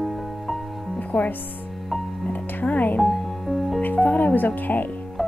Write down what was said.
Of course, at the time, I thought I was okay.